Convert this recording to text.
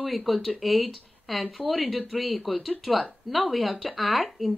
Equal to 8 and 4 into 3 equal to 12. Now we have to add in.